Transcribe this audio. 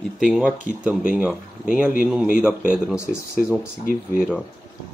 E tem um aqui também, ó. Bem ali no meio da pedra. Não sei se vocês vão conseguir ver, ó.